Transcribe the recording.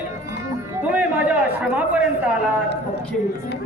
तुम्ही माझ्या आश्रमापर्यंत आलात.